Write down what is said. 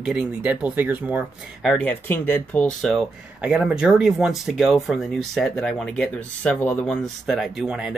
Getting the Deadpool figures more. I already have King Deadpool, so I got a majority of ones to go from the new set that I want to get. There's several other ones that I do want to end